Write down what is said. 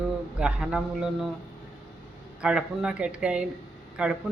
గహనములును కడుపున.